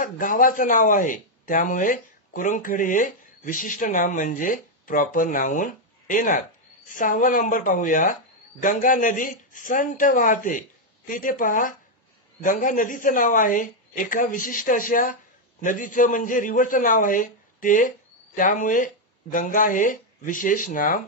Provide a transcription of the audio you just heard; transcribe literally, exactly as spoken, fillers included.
गावाचं नाव आहे, त्यामुळे कुरणखेडे हे विशिष्ट नाम म्हणजे प्रॉपर नाऊन येणार. सहावा नंबर पाहूया. गंगा नदी संथ वाहते. तिथे पहा, गंगा नदीचं नाव आहे, एका विशिष्ट अशा नदीचं म्हणजे रिव्हरचं नाव आहे ते, त्यामुळे गंगा हे विशेष नाम.